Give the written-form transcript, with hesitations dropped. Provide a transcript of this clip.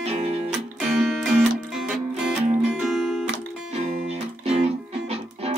(no speech)